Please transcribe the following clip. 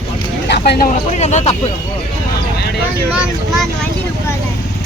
அப்ப என்ன உன்னை கூட்டிட்டு வந்தா தப்பு. வண்டியில் உட்கார.